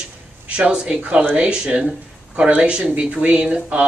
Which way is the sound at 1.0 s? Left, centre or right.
Right.